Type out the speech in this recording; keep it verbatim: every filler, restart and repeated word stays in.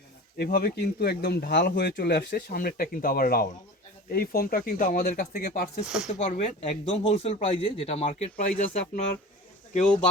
এভাবে কিন্তু একদম ঢাল হয়ে চলে আসছে, সামনেরটা কিন্তু আবার রাউন্ড। এই ফোমটা কিন্তু আমাদের কাছ থেকে পারচেস করতে পারবেন একদম হোলসেল প্রাইজে, যেটা মার্কেট প্রাইস আছে আপনার কেউ।